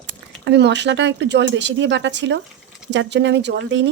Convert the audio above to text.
আমি মশলাটা একটু জল বেশি দিয়ে বাটা ছিল, যার জন্য আমি জল দিইনি।